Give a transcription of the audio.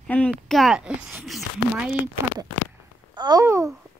And got smiley puppet. Oh.